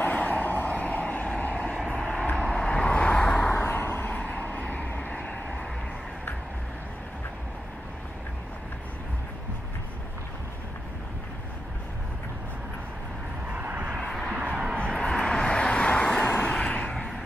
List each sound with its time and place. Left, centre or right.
0.0 s vehicle: left
3.6 s vehicle: left
4.1 s vehicle: left
13.5 s vehicle: right
14.4 s a sound: right
15.0 s vehicle: centre
16.4 s a sound: centre